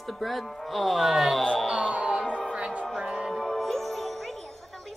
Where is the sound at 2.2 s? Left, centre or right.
Left.